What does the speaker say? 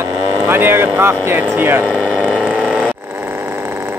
Hat er gebracht jetzt hier.